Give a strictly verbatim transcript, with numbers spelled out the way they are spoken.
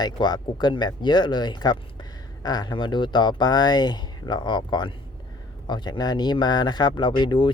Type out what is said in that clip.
กว่า Google Map เยอะเลยครับ อ่าเรามาดูต่อไป เราออกก่อน ออกจากหน้านี้มานะครับ เราไปดู